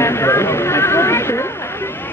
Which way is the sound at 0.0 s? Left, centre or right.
Left.